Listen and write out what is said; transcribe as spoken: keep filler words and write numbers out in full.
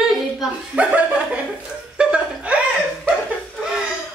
Elle est partie.